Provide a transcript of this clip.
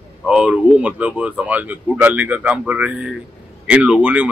और वो मतलब समाज में फूट डालने का काम कर रहे हैं। इन लोगों ने।